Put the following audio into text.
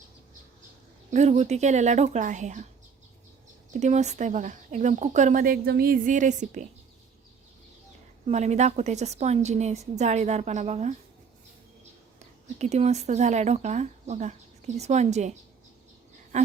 घरगुती केलेला ढोकळा आहे हा. किती मस्त आहे बघा, एकदम कुकरमध्ये एकदम इझी रेसिपी आहे. तुम्हाला मी दाखवते याच्या स्पॉन्जीनेस, जाळीदारपणा बघा किती मस्त झाला आहे ढोकळा. बघा किती स्पॉन्जी आहे.